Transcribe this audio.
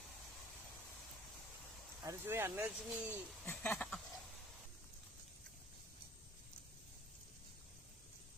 Ada suwe aneh sini.